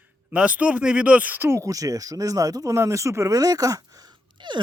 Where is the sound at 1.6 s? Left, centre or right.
Right.